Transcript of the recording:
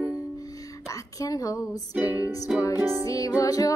I can hold space while you see what your